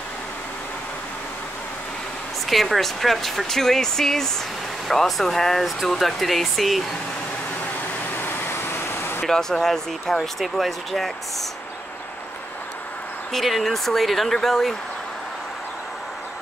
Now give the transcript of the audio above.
This camper is prepped for 2 ACs. It also has dual ducted AC. It also has the power stabilizer jacks. Heated and insulated underbelly.